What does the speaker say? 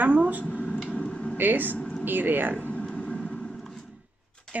Es ideal.